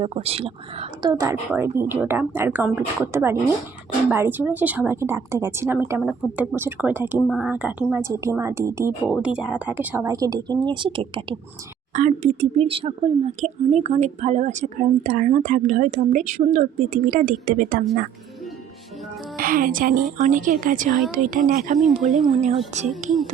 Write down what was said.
করছিল। তো তারপরে ভিডিওটা আর কমপ্লিট করতে পারিনি। তো বাড়ি চলে এসে সবাইকে ডাকতে গেছিলাম। এটা আমরা প্রত্যেক বছর করে থাকি। মা, কাকিমা, জেঠিমা, দিদি, বৌদি যারা থাকে সবাইকে ডেকে নিয়ে এসে কেক কাটি। আর পৃথিবীর সকল মাকে অনেক অনেক ভালোবাসা, কারণ তারা না থাকলে হয়তো আমরা এই সুন্দর পৃথিবীটা দেখতে পেতাম না। হ্যাঁ জানি অনেকের কাছে হয়তো এটা ন্যাকামি বলে মনে হচ্ছে, কিন্তু।